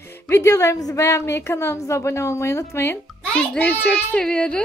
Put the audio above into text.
Videolarımızı beğenmeyi, kanalımıza abone olmayı unutmayın. Sizleri çok seviyoruz.